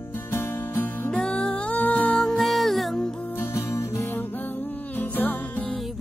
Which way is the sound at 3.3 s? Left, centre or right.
Left.